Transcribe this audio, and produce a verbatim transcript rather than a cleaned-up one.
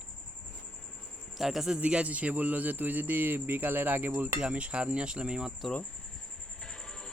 তার কাছে জিজ্ঞাসা, সে বললো যে তুই যদি বিকালের আগে বলতি আমি সার নিয়ে আসলাম এইমাত্র।